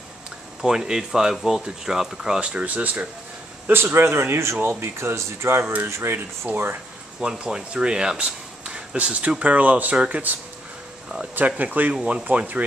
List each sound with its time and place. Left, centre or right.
0.6 s speech: centre
2.4 s speech: right
3.7 s speech: right
5.6 s speech: right
5.9 s speech: right
6.1 s speech: right
7.2 s speech: centre
11.3 s speech: right
11.9 s speech: centre
12.3 s speech: right